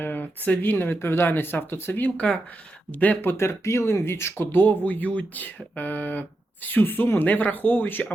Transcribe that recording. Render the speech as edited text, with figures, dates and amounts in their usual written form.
Цивільна відповідальність автоцивілка, де потерпілим відшкодовують всю суму, не враховуючи.